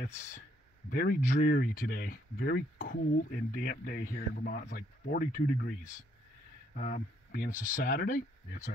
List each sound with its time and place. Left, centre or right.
0.0 s speech: left
6.7 s speech: left